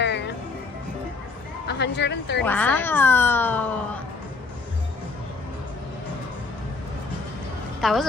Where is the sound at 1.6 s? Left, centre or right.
Left.